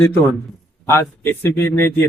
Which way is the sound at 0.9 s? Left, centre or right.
Left.